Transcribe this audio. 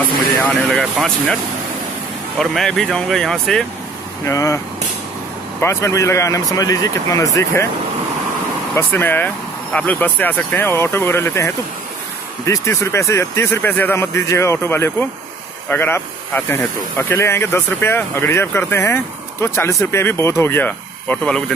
मुझे यहाँ आने में लगा है 5 मिनट और मैं भी जाऊँगा यहाँ से 5 मिनट मुझे लगा आने में, समझ लीजिए कितना नज़दीक है। बस से मैं आया, आप लोग बस से आ सकते हैं और ऑटो वगैरह लेते हैं तो 20-30 रुपये से, 30 रुपये से ज़्यादा मत दीजिएगा ऑटो वाले को अगर आप आते हैं तो। अकेले आएंगे 10 रुपया, अगर रिजर्व करते हैं तो 40 रुपया भी बहुत हो गया ऑटो वालों को।